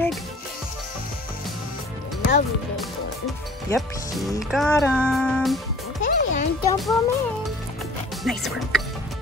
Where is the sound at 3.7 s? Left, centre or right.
Centre.